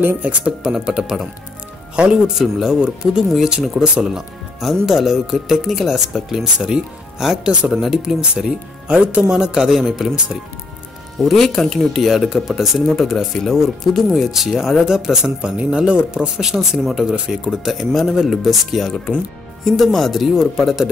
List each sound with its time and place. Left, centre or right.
0.2 s speech: right
0.7 s speech: centre
2.4 s speech: centre
4.0 s speech: centre
8.5 s speech: right; by 10.1 s centre
11.1 s speech: centre
15.4 s speech: centre
16.4 s speech: centre
17.5 s speech: centre